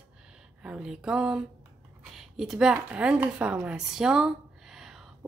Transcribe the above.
هاوليكم يتباع عند ال pharmacien.